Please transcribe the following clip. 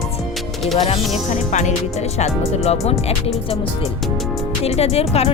এবার আমি এখানে পানির ভিতরে স্বাদ মতো লবণ, 1 টেবিল চামচ তেলটা দেওয়ার কারণ।